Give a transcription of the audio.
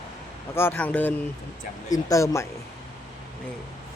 แล้วก็ทางเดิน อินเตอร์ใหม่ นี่